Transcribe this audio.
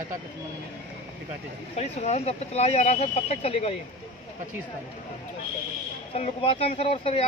सहायता के संबंध में शिकायतें। सर, ये सुशासन दफ्तर चलाया जा रहा है सर, कब तक चलेगा ये? 25 तारीख। सर लुकवासा में सर और सर।